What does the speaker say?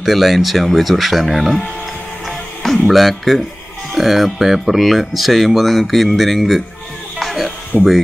Line ചെയ്യാൻ ഉപയോഗിച്ച brush തന്നെയാണ്. ബ്ലാക്ക് പേപ്പറിൽ ചെയ്യുമ്പോൾ നിങ്ങൾക്ക് ഇന്ത്യൻ ഇങ്ക് ഉപയോഗിക്കാം.